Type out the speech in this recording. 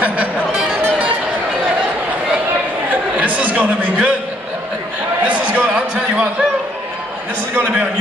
This is going to be good. This is going. I'll tell you what. This is going to be on.